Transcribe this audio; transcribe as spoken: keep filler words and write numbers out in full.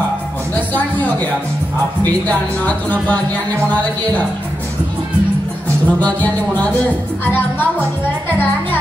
හොඳ සංයෝගයක්. අපි දන්නවා තුන පහ කියන්නේ මොනවද කියලා. තුන පහ කියන්නේ මොනවද? අර අම්මා හොදි වලට දාන්නේ.